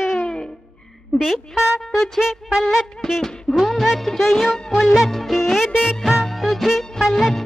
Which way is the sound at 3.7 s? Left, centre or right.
Centre.